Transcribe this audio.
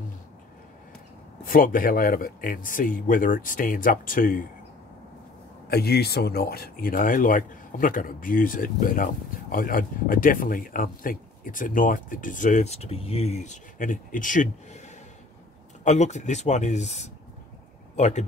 Flog the hell out of it and see whether it stands up to a use or not, you know, like, I'm not going to abuse it, but I definitely think it's a knife that deserves to be used, and it should. I looked at this one as like a